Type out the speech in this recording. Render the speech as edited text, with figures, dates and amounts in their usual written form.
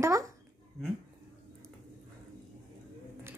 అంటావా?